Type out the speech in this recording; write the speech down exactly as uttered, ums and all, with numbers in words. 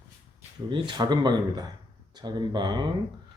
여기 작은 방입니다. 작은 방.